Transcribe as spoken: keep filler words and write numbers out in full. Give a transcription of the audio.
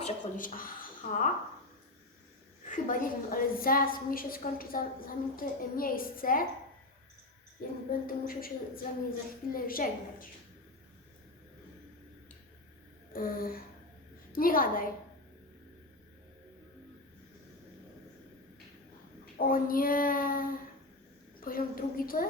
Przechodzić. Aha. Chyba nie wiem, ale zaraz mi się skończy za, za minutę miejsce, więc będę musiał się z wami za chwilę żegnać. Yy, nie gadaj. O nie. Poziom drugi to